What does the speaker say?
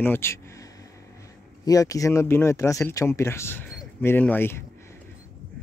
Noche. Y aquí se nos vino detrás el Chompiras. Mírenlo ahí.